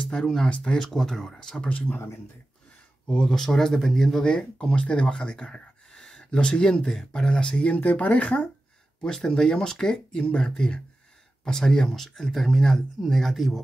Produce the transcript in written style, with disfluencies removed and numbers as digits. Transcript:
Estar unas 3-4 horas aproximadamente, o 2 horas dependiendo de cómo esté de baja de carga. Lo siguiente, para la siguiente pareja, pues tendríamos que invertir. Pasaríamos el terminal negativo.